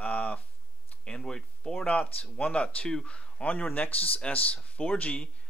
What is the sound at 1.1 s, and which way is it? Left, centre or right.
Speech, left.